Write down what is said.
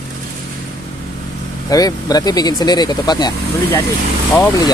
Tapi berarti bikin sendiri ketupatnya? Beli jadi. Oh, beli.